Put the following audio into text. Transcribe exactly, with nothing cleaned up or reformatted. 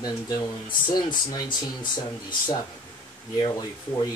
Been doing since nineteen seventy-seven, nearly forty.